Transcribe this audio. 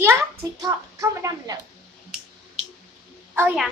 Do you have TikTok? Comment down below. Oh yeah.